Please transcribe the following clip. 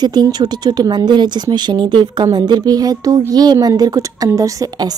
तीन छोटे छोटे मंदिर है जिसमें शनिदेव का मंदिर भी है। तो ये मंदिर कुछ अंदर से ऐसा।